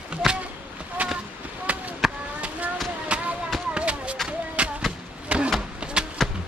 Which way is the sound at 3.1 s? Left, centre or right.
Right.